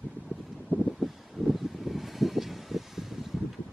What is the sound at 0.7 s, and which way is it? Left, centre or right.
Vehicle, right.